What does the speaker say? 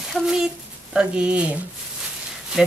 현미떡이.